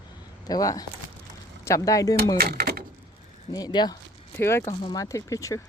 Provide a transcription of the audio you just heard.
แต่ว่าจับได้ด้วยมือ นี่เดี๋ยว ถือไว้ก่อน มาม่า take picture.